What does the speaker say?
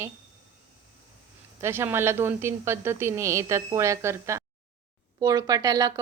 तशा मला 2-3 पद्धतीने येतात पोळ्या करता. पोळपाटाला.